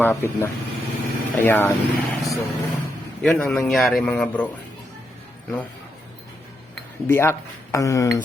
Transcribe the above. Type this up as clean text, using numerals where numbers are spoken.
Kumapit na. Ayan. So, yun ang nangyari, mga bro. No? Biak ang